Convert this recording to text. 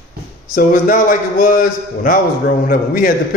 So it's not like it was when I was growing up, when we had to